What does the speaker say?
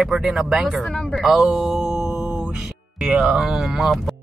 Than a banker. What's the number? Oh, shit. Yeah, motherfucker.